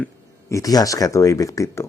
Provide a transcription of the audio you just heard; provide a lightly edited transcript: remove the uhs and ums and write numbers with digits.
ইতিহাস খ্যাত এই ব্যক্তিত্ব।